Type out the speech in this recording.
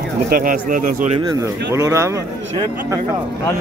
Mutaxassislardan so'raymiz endi. Bo'laveradimi?